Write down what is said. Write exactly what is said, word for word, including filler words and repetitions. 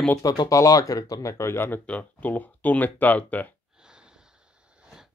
Mutta tota laakerit on näköjään nyt jo tullut tunnit täyteen.